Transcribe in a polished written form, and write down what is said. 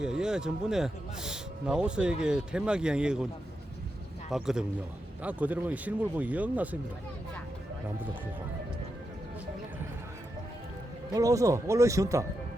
예, 전번에 라오스에게 테마기양 이거 봤거든요. 딱 그대로 보니 실물 보니 영 났습니다. 나무도 크고. 올라오소, 올라 시원타.